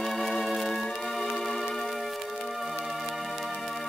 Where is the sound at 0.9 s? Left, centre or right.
Centre.